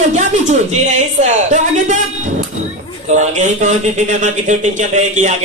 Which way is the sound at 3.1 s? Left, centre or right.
Right.